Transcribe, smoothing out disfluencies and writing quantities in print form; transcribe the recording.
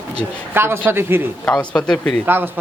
জি। কাগজপাতি ফ্রি। কাগজপত্র ফ্রি। কাগজপত্র।